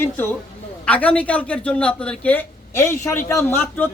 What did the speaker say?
কিন্তু আগামীকালকের জন্য আপনাদেরকে এই শাড়িটা মাত্র।